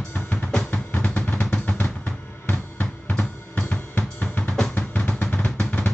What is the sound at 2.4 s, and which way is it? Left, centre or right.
Drum kit, left.